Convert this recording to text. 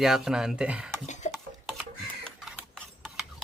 చేస్తున్నా అంతే.